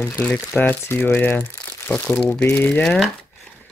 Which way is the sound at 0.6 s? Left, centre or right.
Left.